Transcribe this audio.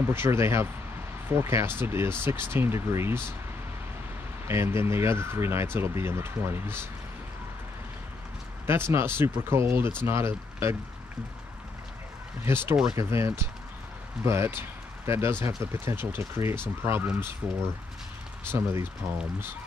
Temperature they have forecasted is 16 degrees, and then the other 3 nights it'll be in the 20s. That's not super cold. It's not a historic event, but that does have the potential to create some problems for some of these palms.